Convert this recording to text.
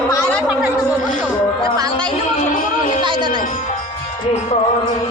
পায়রায় পাঠাই দেবো, বুঝছো? পাল্টাই দেবো, ছোট বড় হলে কায়দা নাই।